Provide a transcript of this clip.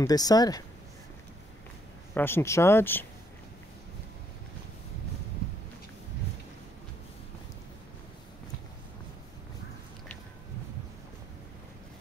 On this side, Russian Church.